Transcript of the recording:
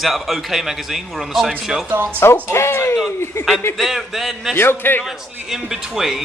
Out of OK Magazine, we're on the same shelf. Dance. Okay. And they're nestled nicely in between.